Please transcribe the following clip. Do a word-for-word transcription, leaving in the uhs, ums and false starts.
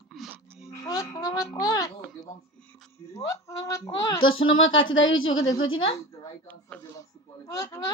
No, Debangshu. তোর সোনামার কাছে দাঁড়িয়ে রয়েছি, ওকে দেখতে পাচ্ছি না। Is the right answer. Debangshu qualified.